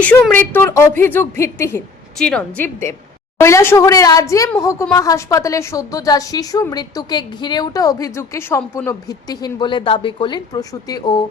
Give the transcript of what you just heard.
শিশু মৃত্যুর অভিযোগ ভিত্তিহীন, চিরঞ্জীব দেব। কৈলাসহরের আরজিএম মহকুমা হাসপাতালে সদ্যজাত শিশু মৃত্যুকে ঘিরে ওঠা অভিযোগকে সম্পূর্ণ ভিত্তিহীন বলে দাবি করলেন প্রসূতি ও